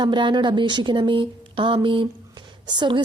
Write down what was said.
തമ്പുരാനോട് അപേക്ഷിക്കണമേ. ആമേൻ. സ്വർഗ.